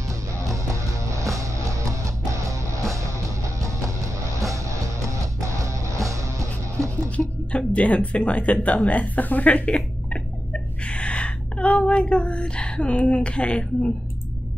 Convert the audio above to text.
I'm dancing like a dumbass over here. Oh my god. Okay.